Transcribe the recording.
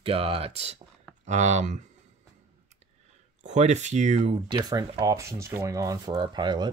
Got quite a few different options going on for our pilot.